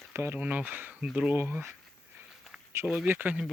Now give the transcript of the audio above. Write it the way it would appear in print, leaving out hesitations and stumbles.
Тепер воно в другого чоловіка ніби.